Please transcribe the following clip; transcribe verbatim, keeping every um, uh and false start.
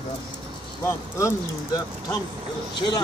Lan ömrümde tam şeyle.